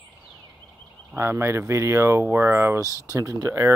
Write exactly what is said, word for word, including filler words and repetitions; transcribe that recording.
I made a video where I was attempting to air.